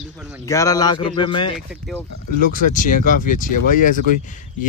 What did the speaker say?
11 लाख रुपए में देख सकते हो। लुक्स अच्छी है, काफ़ी अच्छी है भाई। ऐसे कोई।